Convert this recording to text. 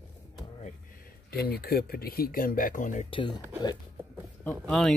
All right. Then you could put the heat gun back on there too, but I don't.